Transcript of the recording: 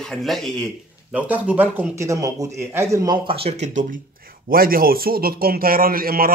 هنلاقي إيه؟ لو تاخدوا بالكم كده موجود إيه؟ ادي الموقع شركة دوبلي، وادي هو سوق.com طيران الإمارات.